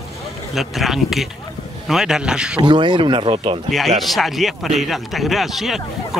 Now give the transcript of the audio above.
La tranquera. No era la rotonda. No era una rotonda. De ahí salías para ir a Altagracia.